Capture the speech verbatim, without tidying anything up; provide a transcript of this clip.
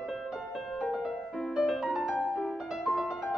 (no speech)